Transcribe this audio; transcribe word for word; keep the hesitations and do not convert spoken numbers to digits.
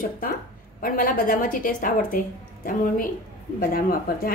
शकता, पण मला बदामाची टेस्ट आवडते त्यामुळे मी बदाम वापरते.